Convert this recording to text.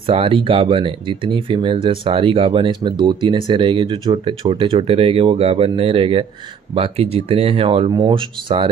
सारी गाभन है, जितनी फीमेल्स है सारी गाभन है। इसमें 2-3 ऐसे रह गए जो छोटे छोटे छोटे रह गए, वो गाभन नहीं रह गए। बाकी जितने हैं ऑलमोस्ट सारे।